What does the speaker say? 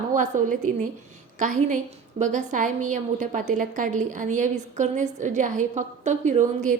वाचवले तिने. काही नाही, बघा साय मी या मोठ्या पातेल्यात काढली आणि या विस्करनेच जे आहे फक्त फिरवून घेत.